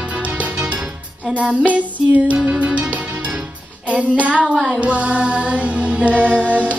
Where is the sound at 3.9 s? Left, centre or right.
Right.